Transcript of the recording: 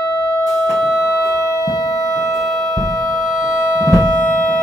(no speech)